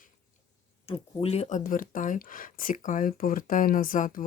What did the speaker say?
У кулі одвертаю, цікаю, повертаю назад.